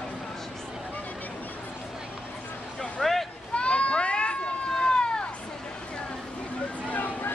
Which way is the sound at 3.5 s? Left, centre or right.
Left.